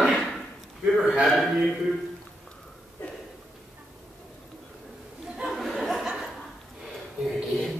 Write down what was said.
Have you ever had Indian food? You're Indian?